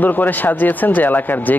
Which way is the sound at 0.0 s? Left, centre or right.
Left.